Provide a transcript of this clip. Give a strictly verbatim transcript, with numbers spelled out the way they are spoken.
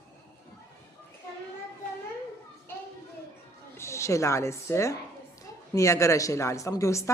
Kanada'nın en büyük Şelalesi. Niagara Şelalesi. Ama göster.